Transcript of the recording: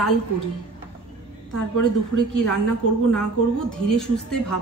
ডাল করি, তারপরে দুপুরে কি রান্না করব না করব ধীরে সুস্থে ভাব।